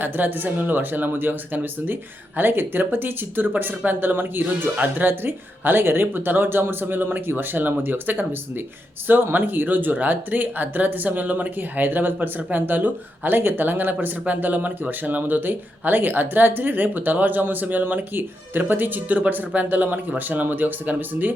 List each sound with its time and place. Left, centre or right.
0.0 s speech: right